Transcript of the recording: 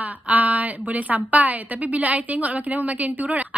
Boleh sampai. Tapi bila I tengok makin lama makin turun.